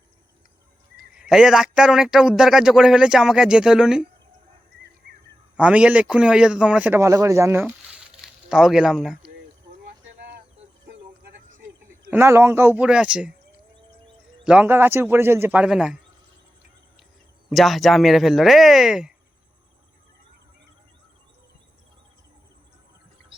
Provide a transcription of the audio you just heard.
এই যে ডাক্তার অনেকটা উদ্ধার কার্য করে ফেলেছে, আমাকে আর যেতে হলো নি। আমি গেলে এক্ষুনি হয়ে যেত, তোমরা সেটা ভালো করে জানো, তাও গেলাম না। না, লঙ্কা উপরে আছে, লঙ্কা গাছের উপরে চলছে, পারবে না। যা যা মেরে ফেললো রে।